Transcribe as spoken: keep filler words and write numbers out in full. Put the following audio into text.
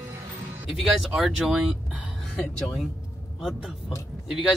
If you guys are join, join, what the fuck? If you guys